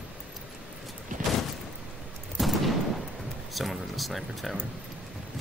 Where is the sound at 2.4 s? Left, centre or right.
Centre.